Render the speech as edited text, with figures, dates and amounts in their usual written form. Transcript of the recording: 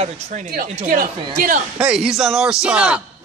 Out of training into Get up, get up, warfare. Get up. Hey, he's on our side. Get up.